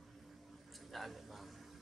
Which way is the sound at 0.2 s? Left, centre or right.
Centre.